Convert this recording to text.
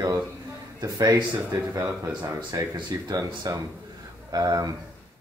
You're the face of the developers, I would say, because you've done some.